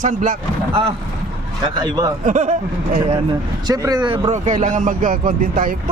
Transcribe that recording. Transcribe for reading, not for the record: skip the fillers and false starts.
Sunblock. Ah, kakaiba. Ayan. Siyempre bro, kailangan mag-content tayo.